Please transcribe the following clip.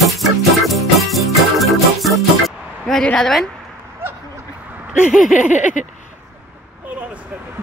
You want to do another one? Hold on a second.